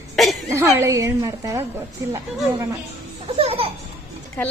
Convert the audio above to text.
ನಾಳೆ ಏನು ಮಾಡ್ತಾಳ ಗೊತ್ತಿಲ್ಲ, ನೋಡೋಣ.